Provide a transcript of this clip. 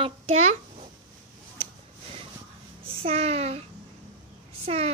Ada.